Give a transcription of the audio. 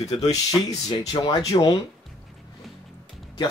32X, gente, é um add-on que é